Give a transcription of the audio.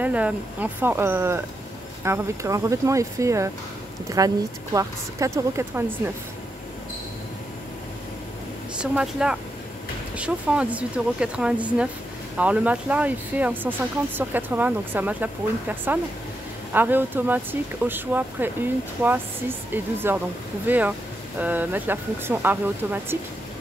Un revêtement effet granit, quartz, 4,99 €. Sur matelas chauffant à 18,99 €. Alors le matelas il fait un 150 sur 80, donc c'est un matelas pour une personne. Arrêt automatique au choix après 1, 3, 6 et 12 heures. Donc vous pouvez mettre la fonction arrêt automatique.